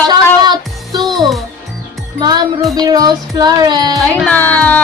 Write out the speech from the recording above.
Shout out to Ma'am Ruby Rose Flores. Hi, ma'am.